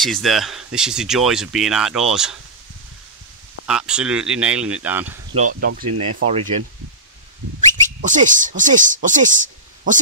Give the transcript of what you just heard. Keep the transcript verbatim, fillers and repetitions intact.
This is the this is the joys of being outdoors. Absolutely nailing it down. Look, dogs in there foraging. What's this? What's this? What's this? What's